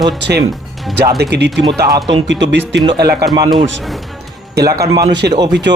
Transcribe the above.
হচ্ছে, যা দেখে রীতিমতো আতঙ্কিত বিস্তীর্ণ এলাকার মানুষ। এলাকার মানুষের অভিযোগ।